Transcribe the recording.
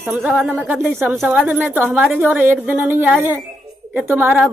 शमशाबाद में कर दी, शमशाबाद में तो हमारे जो एक दिन नहीं आए कि तुम्हारा।